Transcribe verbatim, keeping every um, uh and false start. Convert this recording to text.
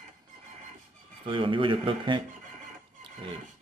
Esto digo, amigo, yo creo que eh,